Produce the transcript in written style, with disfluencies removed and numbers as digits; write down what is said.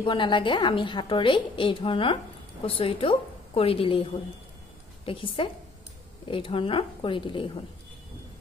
নালাগে, আমি হাতৰেই এই ধৰণৰ কচুৰিটো কৰি দিলেই হ'ল। দেখিছে, এই ধৰণৰ কৰি দিলেই হ'ল।